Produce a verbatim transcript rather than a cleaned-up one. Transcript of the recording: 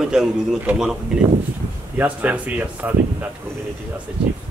He has twelve years serving in that community as a chief.